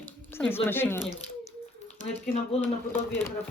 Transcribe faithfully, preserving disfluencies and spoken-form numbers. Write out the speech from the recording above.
Це не смачні. Блакитні. Вони такі набули наподобі як.